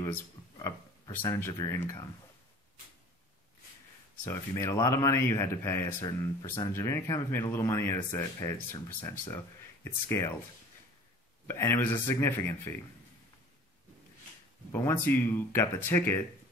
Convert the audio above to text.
Was a percentage of your income. So if you made a lot of money, you had to pay a certain percentage of your income. If you made a little money, you had to pay a certain percentage. So it scaled. And it was a significant fee. But once you got the ticket,